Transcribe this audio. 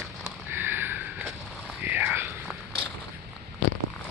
Yeah.